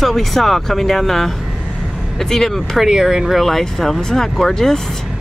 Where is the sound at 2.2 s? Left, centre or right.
Centre.